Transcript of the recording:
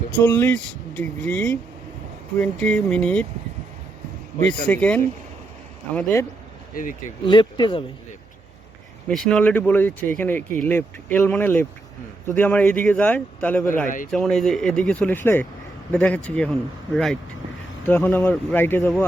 40 degree 20 minute 20 second আমাদের এদিকে লেফটে যাবে। Left. Machine already বলে দিচ্ছে এখানে কি লেফট, এল মানে লেফট। যদি আমার এইদিকে যায় তাহলে হবে রাইট। যেমন এই যে এদিকে চলে আসলে এটা দেখাচ্ছে কি এখন রাইট। তো এখন আমার রাইটে যাব।